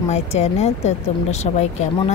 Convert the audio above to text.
My channel. তো তোমরা সবাই কেমন